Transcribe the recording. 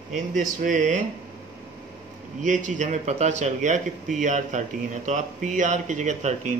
In this way ये चीज़ हमें पता चल गया कि PR 13 है, तो आप PR की जगह 13।